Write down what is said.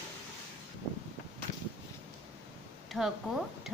ठ को।